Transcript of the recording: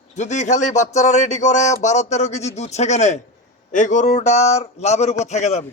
যদি খালি বাচ্চারা রেডি করে 12-13 কেজি দুধ সেখানে এই গরুটার লাভের উপর থেকে যাবে।